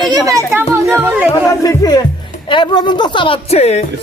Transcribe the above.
ঠিকই এ পর্যন্ত চালাচ্ছে।